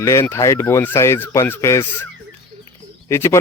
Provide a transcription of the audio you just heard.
Length, height, bone size, punch face. हिची पण.